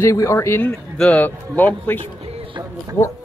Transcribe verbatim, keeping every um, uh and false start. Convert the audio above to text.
Today we are in the log place. We're